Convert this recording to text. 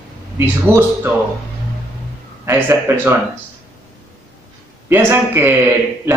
disgusto a estas personas. Piensan que la